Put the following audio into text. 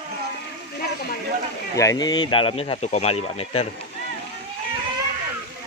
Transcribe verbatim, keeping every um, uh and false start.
Ya, ini dalamnya satu koma lima meter.